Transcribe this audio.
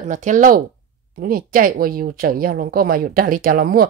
no thiab lauj. Lub niag caij uas yus tseem yog hluas nkauj mas yus dag li cas los muaj.